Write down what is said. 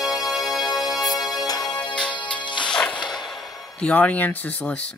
The audience is listening.